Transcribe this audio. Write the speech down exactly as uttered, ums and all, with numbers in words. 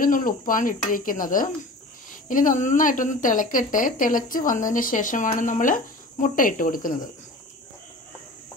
ഒരു നുള്ളു ഉപ്പാണ് ഇട്ടിരിക്കുന്നത്. ഇനി നന്നായിട്ടൊന്ന് തിളക്കട്ടെ. തിളച്ച് വന്നതിന് ശേഷമാണ് നമ്മൾ മുട്ട ഇട്ട് കൊടുക്കുന്നത്.